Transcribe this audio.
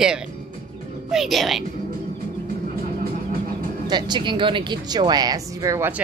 Doing? What are you doing? That chicken gonna get your ass. You better watch out.